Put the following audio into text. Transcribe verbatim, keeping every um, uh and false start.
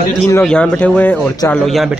तीन लोग यहाँ बैठे हुए हैं और चार लोग यहाँ बैठे।